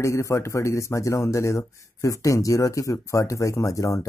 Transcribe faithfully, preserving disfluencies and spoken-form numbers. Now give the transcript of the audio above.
Degree forty five degrees మధ్యలో ఉందో లేదో, ఫిఫ్టీన్ జీరోకి ఫార్టీ ఫైవ్కి మధ్యలో ఉంటుంది.